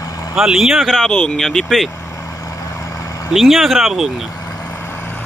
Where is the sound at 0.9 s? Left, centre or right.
Centre.